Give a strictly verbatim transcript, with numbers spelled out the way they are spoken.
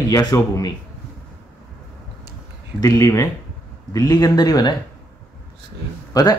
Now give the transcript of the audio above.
यशोभूमि दिल्ली में, दिल्ली के अंदर ही बना है। पता है।